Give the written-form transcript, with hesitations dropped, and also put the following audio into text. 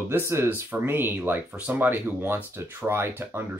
This is, for me, like for somebody who wants to try to understand